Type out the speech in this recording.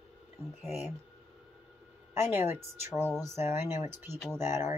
Okay. I know it's trolls, though. I know it's people that are